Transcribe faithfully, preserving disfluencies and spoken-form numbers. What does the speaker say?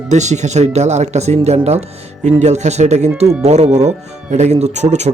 দেশি খেসারির ডাল, আরেকটা আছে ইন্ডিয়ান ডাল। ইন্ডিয়ান খেসারিটা কিন্তু বড় বড়, এটা কিন্তু ছোট ছোট।